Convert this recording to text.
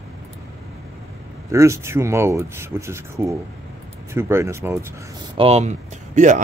There is two modes, which is cool. Two brightness modes. Yeah,